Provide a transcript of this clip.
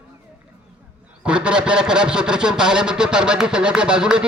कुठेतरी आपल्याला खराब क्षेत्ररक्षण पाहायला मिळते परमाजी संघाच्या बाजूने.